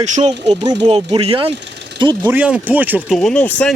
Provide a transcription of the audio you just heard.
Йшов, обрубував бур'ян. Тут бур'ян по чорту, воно все.